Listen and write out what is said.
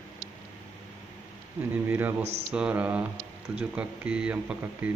Ini Mira besar, 7 kaki, 4 kaki.